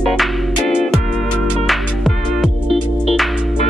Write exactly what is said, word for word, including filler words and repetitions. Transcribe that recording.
(no speech)